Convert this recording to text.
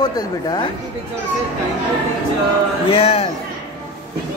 Hotel बेटा. Thank you, teacher. Say thank you, teacher. Yes.